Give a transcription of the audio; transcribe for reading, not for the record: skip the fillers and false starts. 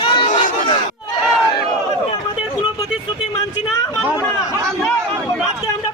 আজকে আমাদের কোনো প্রতিশ্রুতি মানছি না, মানব না। আজকে আমরা।